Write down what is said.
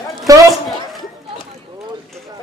Stop.